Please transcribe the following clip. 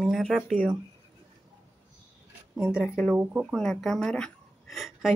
Rápido. Mientras que lo busco con la cámara. Ahí.